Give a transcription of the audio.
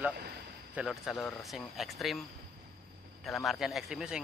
Jalur-jalur sing ekstrim, dalam artian ekstrim itu sing.